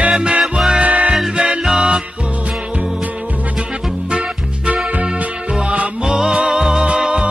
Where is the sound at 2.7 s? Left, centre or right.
Right.